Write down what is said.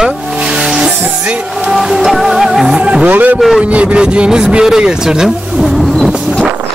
Sizi voleybol oynayabileceğiniz bir yere getirdim.